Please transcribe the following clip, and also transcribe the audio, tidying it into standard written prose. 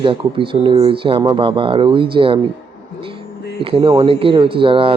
দেখো পিছনে রয়েছে আমার বাবা, আর ওই যে আমি। এখানে অনেকে রয়েছে যারা।